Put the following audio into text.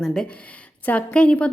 ചക്ക ഇനിയിപ്പോൾ.